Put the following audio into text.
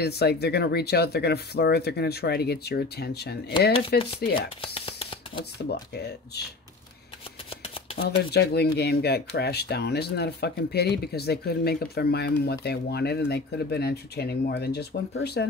It's like they're going to reach out, they're going to flirt, they're going to try to get your attention. If it's the ex, what's the blockage? Well, their juggling game got crashed down. Isn't that a fucking pity? Because they couldn't make up their mind what they wanted, and they could have been entertaining more than just one person.